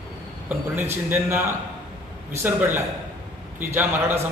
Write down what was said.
पण प्रणित शिंदेंना विसर पडला की ज्या मराठा.